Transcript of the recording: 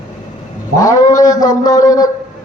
माऊली जमदाडेने.